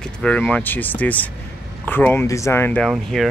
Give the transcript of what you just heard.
It very much is this chrome design down here.